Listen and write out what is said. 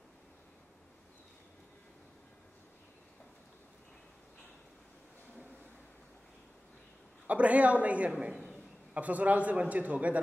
अब रहे आओ नैहर में, अब ससुराल से वंचित हो गए।